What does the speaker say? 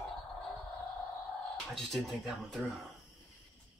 I just didn't think that one through.